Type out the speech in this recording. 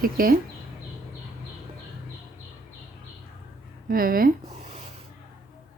থেকে এভাবে।